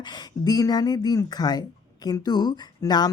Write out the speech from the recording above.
দিন আনে দিন খায়, কিন্তু নাম।